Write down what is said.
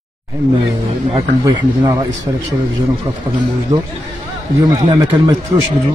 معكم بوي حمدنا رئيس فريق شباب الجنوب كرة القدم بوجدور. اليوم حنا ما كنمثلوش.